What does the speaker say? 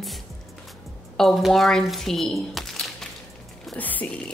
A warranty. Let's see.